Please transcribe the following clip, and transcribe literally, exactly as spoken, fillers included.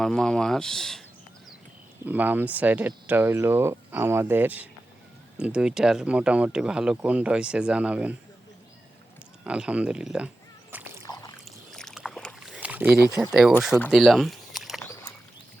আমার মামার বাম সাইডেরটা হইলো আমাদের। দুইটার মোটামুটি ভালো কোনটা হয়েছে জানাবেন। আলহামদুলিল্লাহ। ইরি খেতে ওষুধ দিলাম।